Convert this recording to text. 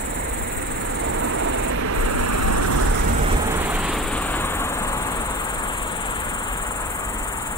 (no speech)